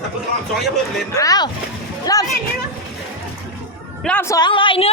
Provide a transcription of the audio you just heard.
รอบสองอย่าเพิ่งเล่น เอารอบสอง 100